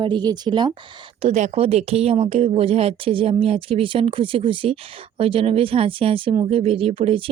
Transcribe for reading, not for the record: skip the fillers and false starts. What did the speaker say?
বাড়ি গেছিলাম। তো দেখো, দেখেই আমাকে বোঝা যাচ্ছে যে আমি আজকে ভীষণ খুশি খুশি, ওই জন্য বেশ হাসি হাসি মুখে বেরিয়ে পড়েছি।